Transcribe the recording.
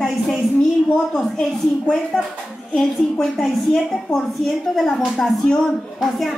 56,000 votos, el 57% de la votación, o sea,